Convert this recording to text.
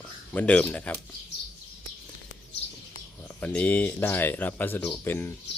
เหมือนเดิมนะครับ วันนี้ได้รับพัสดุเป็น